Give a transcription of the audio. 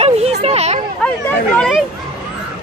Oh, he's there. Oh, there's Lolly.